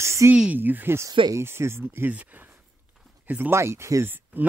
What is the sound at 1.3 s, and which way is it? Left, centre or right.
Speech, right.